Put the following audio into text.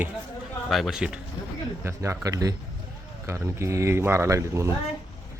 रायबा शेठ त्यासने आकडले, कारण की मारा लागलेत म्हणून.